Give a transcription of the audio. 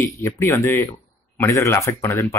எப்படி வந்து மனிதர்களை அஃபெக்ட் பண்ணுதுன்னு.